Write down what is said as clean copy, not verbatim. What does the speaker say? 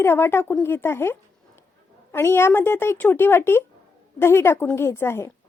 रवा टाकून घेत आहे आणि यामध्ये आता एक छोटी वाटी दही टाकून घ्यायचं आहे.